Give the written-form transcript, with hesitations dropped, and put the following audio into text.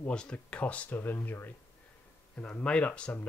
Was the cost of injury. And I made up some